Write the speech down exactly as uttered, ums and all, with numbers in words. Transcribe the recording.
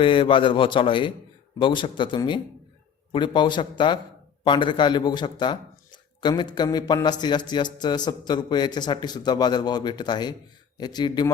बाजारभाव चालू आहे, बघू शकता तुम्ही. पुढे पाहू शकता, पांढरे कारले बघू शकता. कमीत कमी पन्नास ते जास्तीत जास्त सत्तर रुपये याच्यासाठी सुद्धा बाजारभाव भेटत आहे. याची डिमांड.